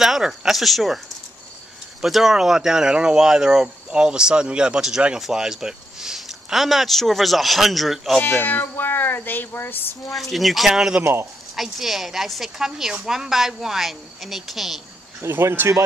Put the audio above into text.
Without her, that's for sure. But there aren't a lot down there. I don't know why they're all of a sudden we got a bunch of dragonflies, but I'm not sure if there's 100 of them. There were. They were swarming. And you counted them all. I did. I said, come here one by one, and they came. It went 2 by